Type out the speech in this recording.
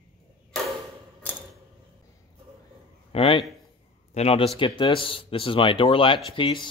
All right, then I'll just get this. This is my door latch piece.